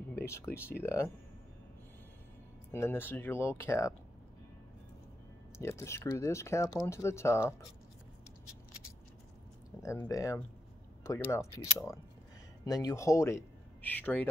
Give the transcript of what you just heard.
You can basically see that. And then this is your little cap. You have to screw this cap onto the top, and then bam, put your mouthpiece on. And then you hold it straight